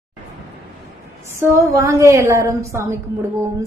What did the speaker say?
So வாங்க எல்லாரும் சாமி கும்பிடுவோம்.